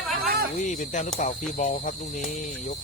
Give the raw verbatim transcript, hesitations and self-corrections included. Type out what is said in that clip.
อุ้ยเป็นแต้มหรือเปล่า free ball ครับลูกนี้ยก